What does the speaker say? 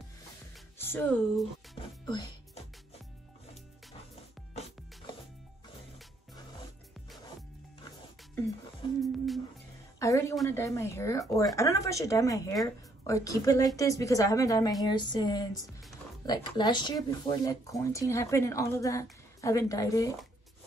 So, okay. I already want to dye my hair, or I don't know if I should dye my hair or keep it like this because I haven't dyed my hair since like last year before like quarantine happened and all of that. I haven't dyed it.